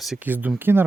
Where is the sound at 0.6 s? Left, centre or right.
Right.